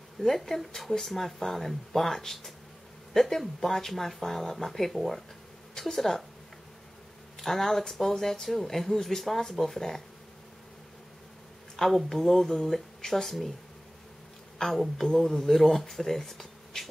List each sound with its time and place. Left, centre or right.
0.2 s speech: centre
7.3 s speech: centre
11.7 s speech: centre
14.6 s a woman's voice: centre
15.1 s speech: centre